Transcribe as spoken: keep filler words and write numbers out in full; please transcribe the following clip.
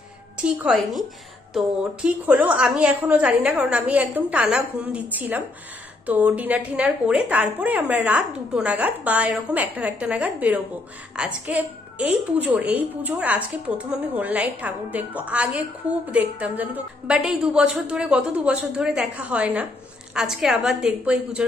ঠিক হয়নি, তো ঠিক হলো আমি এখনো জানি না, কারণ আমি একদম টানা ঘুম দিচ্ছিলাম। তো ডিনার টিনার করে তারপরে আমরা রাত দুটো নাগাদ বা এরকম একটা একটা নাগাদ বেরোবো। আজকে এই পুজোর এই পুজোর আজকে প্রথম আমি হোল নাইট ঠাকুর দেখবো। আগে খুব দেখতাম জানো তো, বাট এই দু বছর ধরে, গত দু বছর ধরে দেখা হয় না। আজকে আবার দেখবো এই পুজোর।